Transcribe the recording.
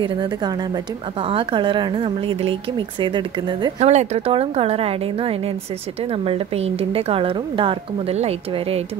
വരുന്നത് കാണാൻ പറ്റും. അപ്പോൾ ആ കളറാണ് നമ്മൾ ഇതിലേക്ക് മിക്സ് ചെയ്തെടുക്കുന്നത്. നമ്മൾ എത്രത്തോളം കളർ ആഡ് ചെയ്യുന്നോ അതിനനുസരിച്ചിട്ട് നമ്മളുടെ പെയിൻറ്റിന്റെ കളറും ഡാർക്ക് മുതൽ ലൈറ്റ് വരെ ആയിട്ട്